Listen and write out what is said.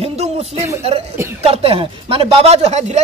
हिंदू मुस्लिम करते हैं, माने बाबा जो है धीरे।